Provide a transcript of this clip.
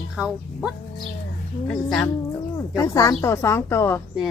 เขาบด ทั้งสามตัว ทั้งสามตัวสองตัว แม่